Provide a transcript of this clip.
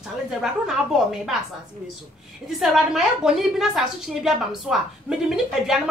Challenge Awurade na abɔɔ me ba asase wei so. Nti sɛ Awurade ma yɛ bɔne bi na sɛ asotwe bi aba me so a, mede me nipadua no.